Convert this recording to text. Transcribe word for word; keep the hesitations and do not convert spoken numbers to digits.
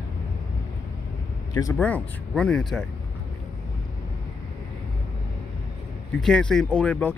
Here's the Browns running attack. You can't say Odell